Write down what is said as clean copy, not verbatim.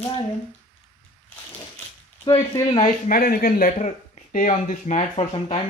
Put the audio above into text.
Lion. So it's really nice mat, and you can let her stay on this mat for some time.